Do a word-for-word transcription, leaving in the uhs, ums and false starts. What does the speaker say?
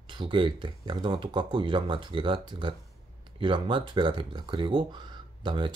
두 개일 때 양정은 똑같고 유량만 두 개가, 그러니까 유량만 두 배가 됩니다. 그리고 그다음에.